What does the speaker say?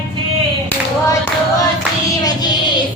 છે. જુઓ જુઓ શિવજી.